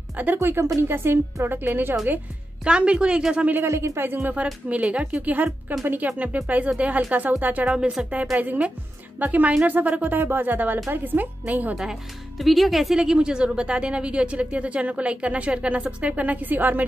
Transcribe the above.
Other कोई company का same product लेने जाओगे, काम बिल्कुल एक जैसा मिलेगा लेकिन प्राइसिंग में फ़र्क मिलेगा, क्योंकि हर कंपनी के अपने अपने प्राइस होते हैं। हल्का सा उतार चढ़ाव मिल सकता है प्राइसिंग में, बाकी माइनर सा फ़र्क होता है, बहुत ज़्यादा वाला फ़र्क इसमें नहीं होता है। तो वीडियो कैसी लगी मुझे ज़रूर बता देना। वीडियो अच्छी लगती है तो चैनल को लाइक करना, शेयर करना, सब्सक्राइब करना। किसी और।